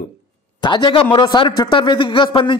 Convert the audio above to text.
తాజాగా మరోసారి ట్విట్టర్ వేదికగా స్పందించారు.